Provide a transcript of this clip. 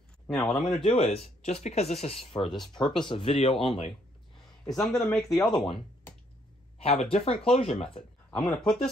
Now what I'm going to do is, just because this is for this purpose of video only, is I'm going to make the other one have a different closure method. I'm going to put this